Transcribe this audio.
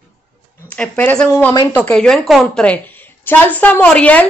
Espérense un momento que yo encontré Charles Moriel.